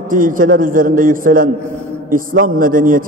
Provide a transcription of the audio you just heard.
İlkeler üzerinde yükselen İslam medeniyeti.